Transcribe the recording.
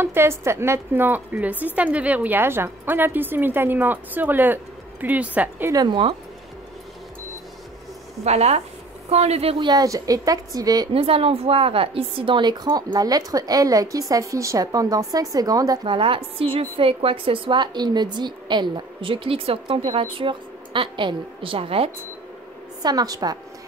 On teste maintenant le système de verrouillage. On appuie simultanément sur le plus et le moins. Voilà. Quand le verrouillage est activé, nous allons voir ici dans l'écran la lettre L qui s'affiche pendant 5 secondes. Voilà, si je fais quoi que ce soit, il me dit L. Je clique sur température 1L. J'arrête, ça marche pas.